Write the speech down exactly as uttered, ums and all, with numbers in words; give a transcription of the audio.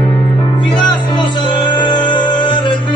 Fino a sposare.